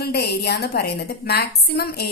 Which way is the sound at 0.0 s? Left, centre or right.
Left.